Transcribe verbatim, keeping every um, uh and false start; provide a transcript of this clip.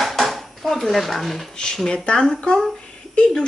Podlewamy śmietanką i